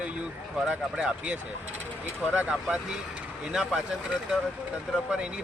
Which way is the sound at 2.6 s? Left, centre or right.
Centre.